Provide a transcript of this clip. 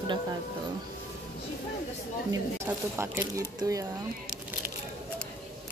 Udah kartu. Ini satu paket gitu ya.